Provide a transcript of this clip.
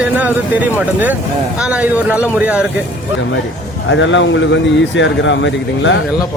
என்ன அது தெரிய மாட்டேங்குது. ஆனால் இது ஒரு நல்ல முறையாக இருக்கு. இந்த மாதிரி அதெல்லாம் உங்களுக்கு வந்து ஈஸியாக இருக்கிற மாதிரி இருக்குதுங்களா? எல்லாம்.